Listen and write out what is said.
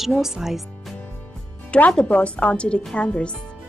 Size. Drag the box onto the canvas.